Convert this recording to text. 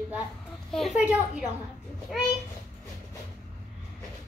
Do that. Okay. If I don't, you don't have to. 3.